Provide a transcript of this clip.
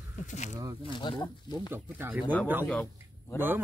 Trời ơi, cái này 40 cái trời. 40. Bữa.